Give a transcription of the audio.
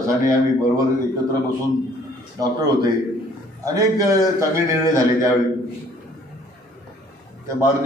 आणि आम्ही बरोबर एकत्र बसून डॉक्टर होते. अनेक चांगले निर्णय झाले त्यावेळी. त्या मारुती.